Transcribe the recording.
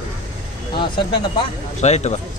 సరిపోయిందప్పా. Right.